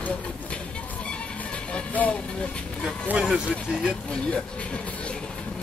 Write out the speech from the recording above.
Какое житие твое?